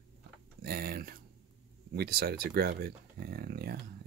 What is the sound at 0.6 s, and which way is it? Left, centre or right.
Speech, right.